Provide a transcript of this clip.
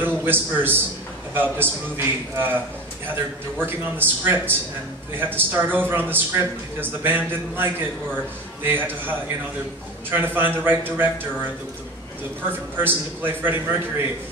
Little whispers about this movie. Yeah, they're working on the script, and they have to start over on the script because the band didn't like it, or they had to, they're trying to find the right director or the perfect person to play Freddie Mercury.